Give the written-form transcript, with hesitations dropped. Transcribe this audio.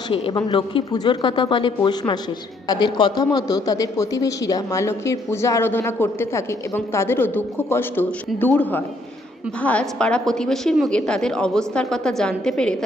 এবং লক্ষ্মী পুজোর কথা বলে পৌষ মাসের। তাদের কথা মতো তাদের প্রতিবেশীরা মা লক্ষ্মীর পূজা আরাধনা করতে থাকে এবং তাদেরও দুঃখ কষ্ট দূর হয়। ভাজ পাড়া প্রতিবেশীর মুখে তাদের অবস্থার কথা জানতে পেরে।